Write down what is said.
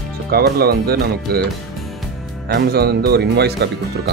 So கவரில் வந்து நமக்கு அமேசான் வந்து ஒரு இன்வாய்ஸ் காப்பி கொடுத்துருக்காங்க.